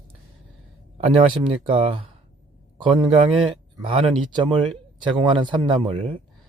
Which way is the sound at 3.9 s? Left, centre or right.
Centre.